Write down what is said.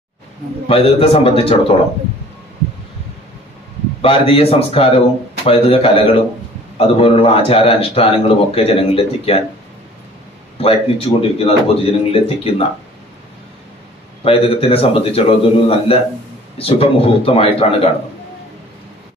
പൈതൃകത്തെ സംബന്ധിച്ചിടത്തോളം ഭാരതീയ സംസ്കാരവും പൈതൃക കലകളും അതുപോലുള്ള ആചാരാനുഷ്ഠാനങ്ങളും ഒക്കെ ജനങ്ങളിലെത്തിക്കാൻ പ്രയത്നിച്ചുകൊണ്ടിരിക്കുന്ന, അത് പൊതുജനങ്ങളിലെത്തിക്കുന്ന പൈതൃകത്തിനെ സംബന്ധിച്ചിടത്തോളം അതൊരു നല്ല ശുഭമുഹൂർത്തമായിട്ടാണ് കാണുന്നത്.